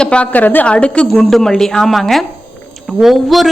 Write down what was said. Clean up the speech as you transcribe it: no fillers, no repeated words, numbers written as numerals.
பார்க்கறது அடுக்கு குண்டு மல்லி. ஆமாங்க, ஒவ்வொரு